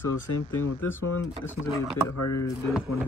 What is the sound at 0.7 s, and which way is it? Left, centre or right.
Speech, centre.